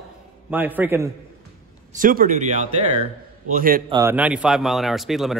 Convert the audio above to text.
My freaking Super Duty out there will hit a 95 mile an hour speed limit.